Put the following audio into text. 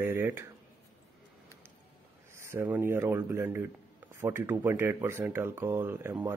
Rate, 7-year-old blended, 42.8% alcohol, MRP.